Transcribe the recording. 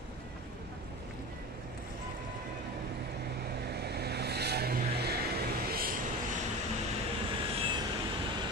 (no speech)